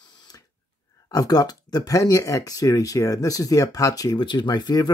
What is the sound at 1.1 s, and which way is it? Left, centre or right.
Speech, left.